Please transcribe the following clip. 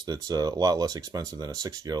It's a lot less expensive than a $60